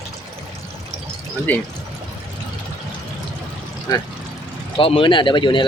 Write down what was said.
มันสิ อ่ะ เกาะมือเนี่ย เดี๋ยวไปอยู่ใน